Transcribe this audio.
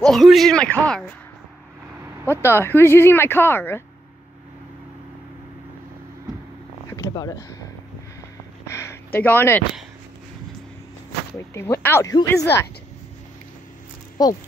Well, who's using my car? What the? Who's using my car? Forget about it. They gone in. Wait, they went out. Who is that? Whoa.